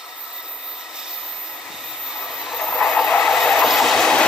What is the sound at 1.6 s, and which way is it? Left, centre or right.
Train, centre.